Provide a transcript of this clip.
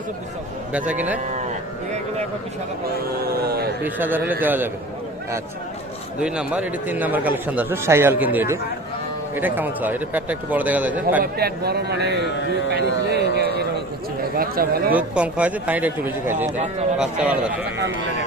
বেচা কিনা 20,000 হলে দেওয়া যাবে। আচ্ছা, 2 নাম্বার, এটি 3 নাম্বার কালেকশন দর্শক, সাইয়াল কিন্তু এটি। এটা কেমন চাও? এটা পেটটা একটু বড় দেখা যাচ্ছে। পেট বড় মানে দুধ পানি খেলে এরকম করছে ভাই, বাচ্চা ভালো। দুধ কম খাওয়াইছে, পানিটা একটু বেশি খাইছে, বাচ্চা ভালো দর্শক।